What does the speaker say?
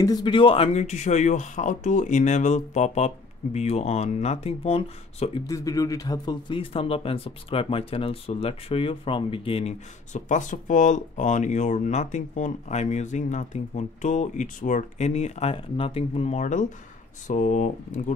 In this video, I'm going to show you how to enable pop-up view on Nothing Phone. So if this video did helpful, please thumbs up and subscribe my channel. So let's show you from beginning. So first of all, on your Nothing Phone, I'm using Nothing Phone 2. It's work any Nothing Phone model. So go